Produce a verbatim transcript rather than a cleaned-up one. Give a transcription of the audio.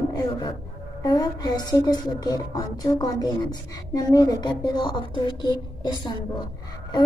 Europe. Europe has cities located on two continents, namely the capital of Turkey, Istanbul.